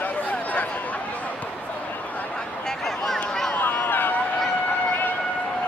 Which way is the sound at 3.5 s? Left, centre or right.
Left.